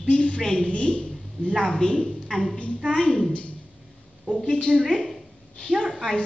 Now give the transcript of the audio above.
Be friendly, loving and be kind. Okay children, here I